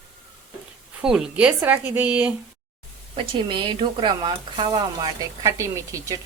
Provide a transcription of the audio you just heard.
ફૂલ gas રાખી દઈએ. પછી મેં ઢોકળામાં ખાવા માટે ખાટી મીઠી ચટણી.